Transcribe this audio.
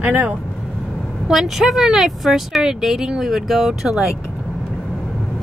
I know. When Trevor and I first started dating, we would go to like